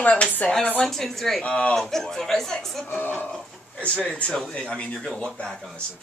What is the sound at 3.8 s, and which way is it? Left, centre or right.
Speech, centre.